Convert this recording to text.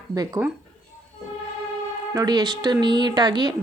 ಹಾಕಬೇಕು. ನೋಡಿ, ಎಷ್ಟು ನೀಟಾಗಿ.